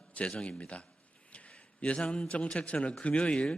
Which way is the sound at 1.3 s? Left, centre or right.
Left.